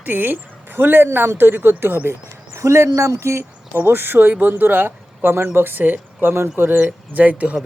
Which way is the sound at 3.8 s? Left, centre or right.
Right.